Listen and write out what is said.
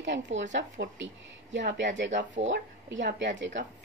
And 4 ज़ा 40, यहाँ पे आ जाएगा 4 और यहाँ पे आ जाएगा।